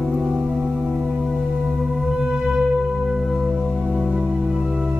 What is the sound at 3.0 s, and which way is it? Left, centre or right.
Music, centre.